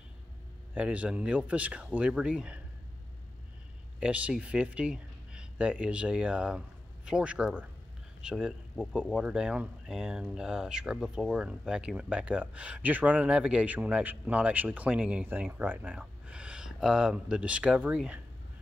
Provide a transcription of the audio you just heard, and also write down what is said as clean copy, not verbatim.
That is a Nilfisk Liberty SC50. That is a floor scrubber. So it will put water down and scrub the floor and vacuum it back up. Just running a navigation, we're not actually cleaning anything right now. The Discovery.